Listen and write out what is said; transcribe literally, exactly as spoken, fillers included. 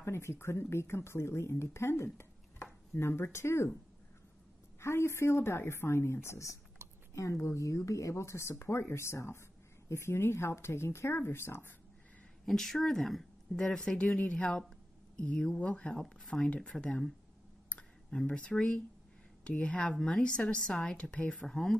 If you couldn't be completely independent? Number two, how do you feel about your finances? And will you be able to support yourself if you need help taking care of yourself? Ensure them that if they do need help, you will help find it for them. Number three, do you have money set aside to pay for home